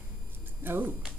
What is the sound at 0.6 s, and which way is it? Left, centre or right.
Speech, right.